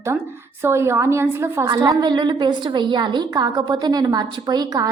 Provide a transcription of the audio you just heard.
So ఈ ఆనియన్స్లో first అల్లం వెల్లుల్లి పేస్ట్ వెయ్యాలి. కాకపోతే నేను మర్చిపోయి.